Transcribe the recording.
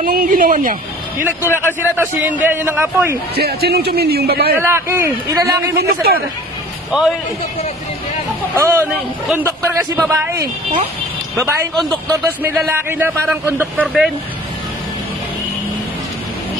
Anong ginawa niya? Yung nagtulakan sila tapos sinindihan yun ng apoy. Sinong sumindi yung babae? Yung lalaki. Yung lalaki may Konduktor. kasalanan. Oh, konduktor kasi babae. Ha? Babaeng konduktor tapos may lalaki na parang konduktor din.